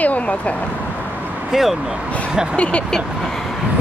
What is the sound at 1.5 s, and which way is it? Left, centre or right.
Speech, centre.